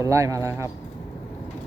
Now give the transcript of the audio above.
ไล่มาแล้วครับ